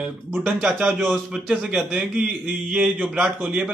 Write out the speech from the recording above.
बुड्ढन चाचा जो उस बच्चे से कहते हैं कि ये जो विराट कोहली है।